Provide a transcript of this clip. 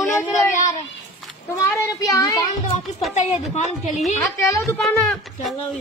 यार तुम्हारे रुपया आए। दुकान तो बाकी पता ही है, दुकान चली ही। हाँ चलो दुकान। चलो।